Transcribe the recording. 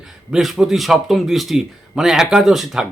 বৃহস্পতি সপ্তম দৃষ্টি মানে একাদশী থাকবে।